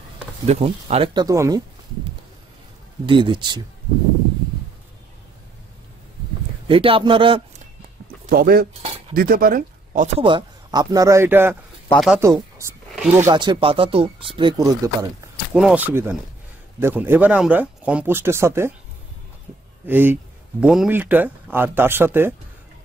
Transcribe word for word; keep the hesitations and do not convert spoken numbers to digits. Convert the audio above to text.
দেখুন, আরেকটা তো আমি দিয়ে দিচ্ছি। এটা আপনারা টবে দিতে পারেন, অথবা আপনারা এটা পাতাতেও, পুরো গাছের পাতাতেও স্প্রে করে দিতে পারেন, কোনো অসুবিধা নেই। দেখুন, এবারে আমরা কম্পোস্টের সাথে এই বোন মিলটা আর তার সাথে।